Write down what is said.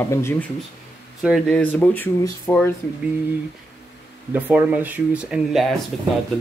And gym shoes. Third is the boat shoes. Fourth would be the formal shoes. And last but not the